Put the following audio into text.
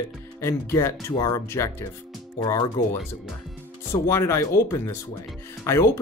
And get to our objective, or our goal as it were. So why did I open this way? I opened